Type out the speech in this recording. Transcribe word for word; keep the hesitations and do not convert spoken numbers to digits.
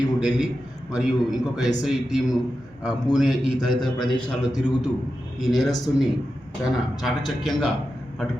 Team Delhi మరియు ఇంకొక SI team ఆ, పూణే, ఈ తదితర ప్రదేశాల్లో తిరుగుతూ ఈ నేరస్తుల్ని చాలా చాకచక్యంగా పట్టు.